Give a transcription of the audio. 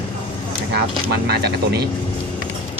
นะครับ มันมาจากตัวนี้